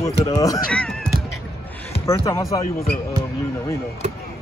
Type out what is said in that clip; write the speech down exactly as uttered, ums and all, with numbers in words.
Was at, uh, first time I saw you was at uh, you in Reno.